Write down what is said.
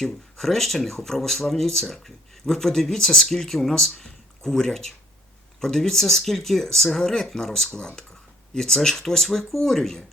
Хрещених у православній церкві. Ви подивіться, скільки у нас курять. Подивіться, скільки сигарет на розкладках. І це ж хтось викурює.